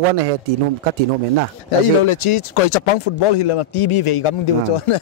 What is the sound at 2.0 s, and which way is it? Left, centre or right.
Speech, left.